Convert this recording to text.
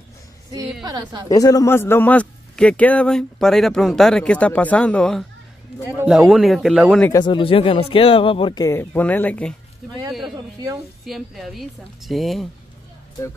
Sí, para saber. Eso es lo más que queda, va, para ir a preguntarle qué está pasando, va. La única solución que nos queda, va, porque ponerle que... No hay otra solución. Siempre avisa. Sí.